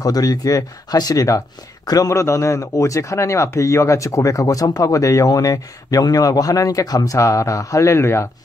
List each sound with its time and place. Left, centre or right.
0.0 s speech: left